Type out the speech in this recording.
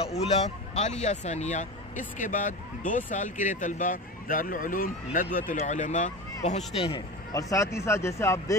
ऊला, आलिया सानिया। इसके बाद 2 साल के लिए तलबा दारुल उलूम नदवतुल उलमा पहुँचते हैं। और साथ ही साथ जैसे आप देख